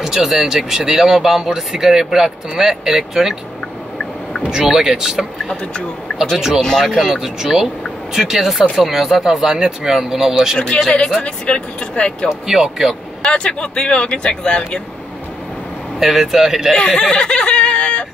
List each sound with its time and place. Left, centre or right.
0.0 s speech: centre
4.5 s speech: centre
6.1 s a sound: left
6.6 s speech: centre
6.9 s speech: centre
11.1 s speech: left
12.3 s speech: centre
13.2 s speech: left
16.0 s speech: centre
16.8 s speech: centre